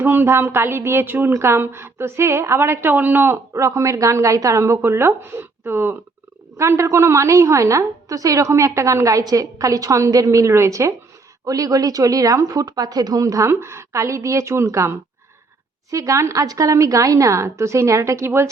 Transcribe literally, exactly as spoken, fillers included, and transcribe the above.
ধুমধাম কালি দিয়ে চুন কাম। তো সে আবার একটা অন্য রকমের গান গাইতে আরম্ভ করলো। তো গানটার কোনো মানেই হয় না, তো সেই রকমই একটা গান গাইছে, খালি ছন্দের মিল রয়েছে। অলি গলি চলি রাম, ফুটপাথে ধুমধাম, কালি দিয়ে চুনকাম। সে গান আজকাল আমি গাই না। তো সেই ন্যাড়াটা কী বলছে?